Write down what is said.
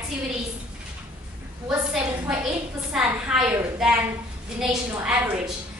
Activities was 7.8% higher than the national average.